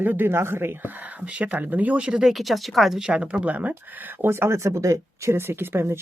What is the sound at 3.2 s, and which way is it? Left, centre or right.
Speech, right.